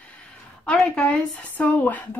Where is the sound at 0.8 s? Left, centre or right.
Left.